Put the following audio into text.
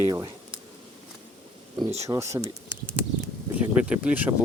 Нічого собі. Якби тепліше було.